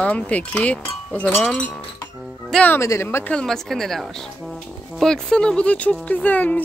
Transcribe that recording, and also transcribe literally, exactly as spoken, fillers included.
Peki o zaman devam edelim. Bakalım başka neler var. Baksana, bu da çok güzelmiş.